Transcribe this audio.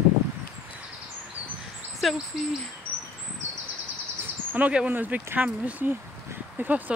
Selfie. I'm not getting one of those big cameras, yeah. They cost a